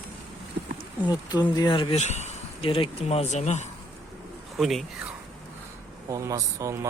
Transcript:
Unuttuğum diğer bir gerekli malzeme huni. Olmazsa olmaz.